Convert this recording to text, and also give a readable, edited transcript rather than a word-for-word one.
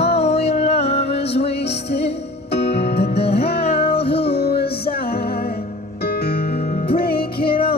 All your love is wasted, then the hell who was I? Break it all.